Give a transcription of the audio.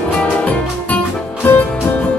(no speech)